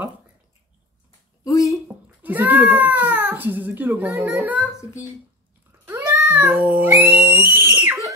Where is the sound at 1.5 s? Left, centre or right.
Left.